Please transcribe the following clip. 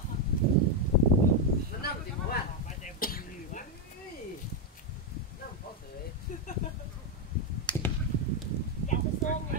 มันนั่งติดว่า น้ำเขาเสย อยากไปส่ง